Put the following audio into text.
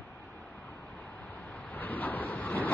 (no speech)